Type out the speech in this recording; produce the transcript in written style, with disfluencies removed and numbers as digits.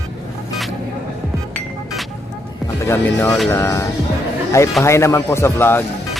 Ang taga Minola. Ay, pahay naman po sa vlog.